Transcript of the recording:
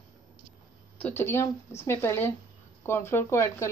तो चलिए हम इसमें पहले कॉर्नफ्लोर को ऐड कर।